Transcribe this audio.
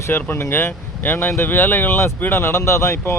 Share பண்ணுங்கள். ஏன்னா இந்த வேலைகள்லாம் ஸ்பீடாக நடந்தால் தான் இப்போ.